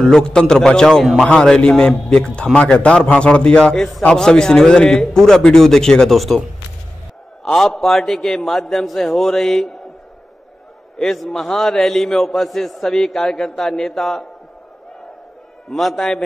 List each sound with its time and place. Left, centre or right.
0.0 s a man's voice: centre
7.4 s a man's voice: centre
11.0 s a man's voice: centre
15.7 s a man's voice: centre